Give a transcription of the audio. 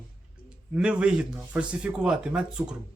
Невигідно фальсифікувати мед цукром.